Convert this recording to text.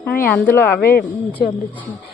కానీ అందులో అవే మంచిగా అనిపించింది.